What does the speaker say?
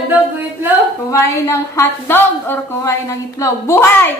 Hotdog o itlog? Kumain ng hotdog or kumain ng itlog? Buhay!